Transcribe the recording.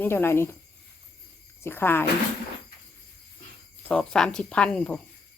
จังหน่อยนี่ สิขาย สอบ30,000พอ